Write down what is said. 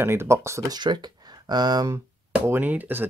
Don't need the box for this trick. All we need is a